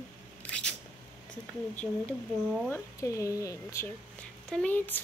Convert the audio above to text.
Essa comidinha muito boa que a gente também.